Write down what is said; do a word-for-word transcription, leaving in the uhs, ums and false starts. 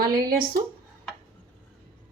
લઈ લેશું.